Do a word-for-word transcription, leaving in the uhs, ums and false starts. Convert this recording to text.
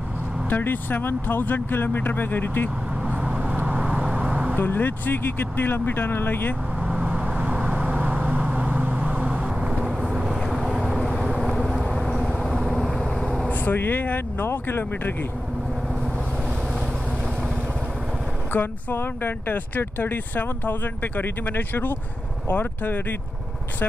Thirty seven thousand kilometre पे करी थी। तो let's see कि कितनी लंबी टनल है ये। सो ये है नौ किलोमीटर की, confirmed and tested. Thirty seven thousand पे करी थी मैंने शुरू और थर्टी।